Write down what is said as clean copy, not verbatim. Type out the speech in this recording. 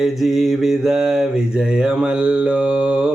ജീവിത വിജയമല്ലോ.